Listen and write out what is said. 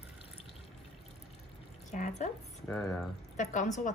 Gaat het? Ja. Dat kan zo wat.